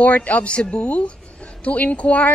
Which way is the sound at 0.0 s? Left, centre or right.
Left.